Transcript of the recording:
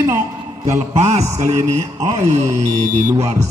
Lepas kali ini, oi di luar.